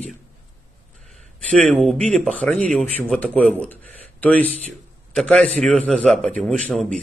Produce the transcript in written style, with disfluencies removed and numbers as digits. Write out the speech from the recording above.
Все, его убили, похоронили, в общем, вот такое вот. То есть такая серьезная заповедь, умышленное убийство.